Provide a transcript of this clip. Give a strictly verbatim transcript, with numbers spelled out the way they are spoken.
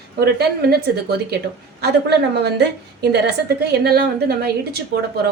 ஒரு ten minutes இது கொதிக்கட்டும். அதுக்குள்ளே நம்ம வந்து இந்த ரசத்துக்கு என்னெல்லாம் வந்து நம்ம இடித்து போட போகிறோம்.